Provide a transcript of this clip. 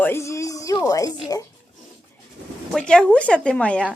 Зозі, Зозі. Потягуся ти моя.